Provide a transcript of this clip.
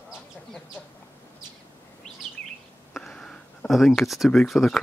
I think it's too big for the